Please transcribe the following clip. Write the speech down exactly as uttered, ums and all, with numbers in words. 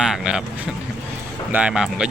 ากนะครับ ได้มาผมก็